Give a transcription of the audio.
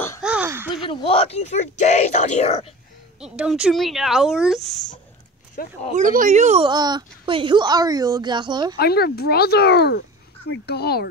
We've been walking for days out here. Don't you mean hours? Shut up. What about you? Wait, who are you exactly? I'm your brother. Oh my god.